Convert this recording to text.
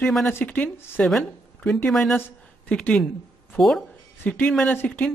Minus 16 7, 20 minus 16 4, 16 minus 16।